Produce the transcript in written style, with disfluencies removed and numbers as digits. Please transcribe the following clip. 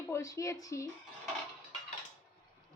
বসিয়েছি।